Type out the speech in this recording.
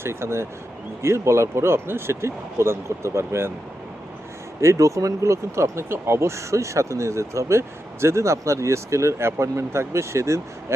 সেখানে গিয়ে বলার পরেও আপনি সেটি প্রদান করতে পারবেন। এই ডকুমেন্টগুলো কিন্তু আপনাকে অবশ্যই সাথে নিয়ে যেতে হবে। যেদিন আপনার ইএসকেএলের অ্যাপয়েন্টমেন্ট থাকবে সেদিন।